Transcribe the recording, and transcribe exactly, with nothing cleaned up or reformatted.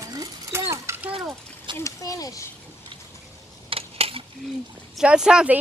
Yeah, turtle in Spanish. That sounds.